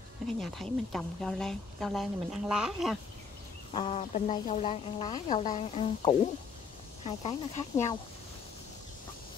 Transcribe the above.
Cả nhà thấy mình trồng rau lang, rau lang thì mình ăn lá ha. Bên đây rau lang ăn lá, rau lang ăn củ, hai cái nó khác nhau.